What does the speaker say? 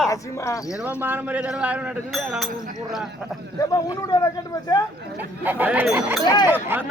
அசிமா. என்னமோ மான மரியாதை ஆயிரம் நடக்குது, அவன் போடுறான். ஏப்பா, உன்னோட கெட்டு போச்சு. ஏய்.